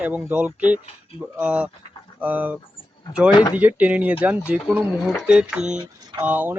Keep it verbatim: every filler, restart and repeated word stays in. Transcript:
এবং দলকে জয়ের দিকে টেনে নিয়ে যান। যে কোনো মুহূর্তে তিনি অনেক।